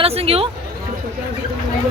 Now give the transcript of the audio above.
लसूण घेऊ.